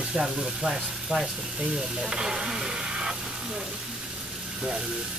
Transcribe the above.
It's got a little plastic film that right here.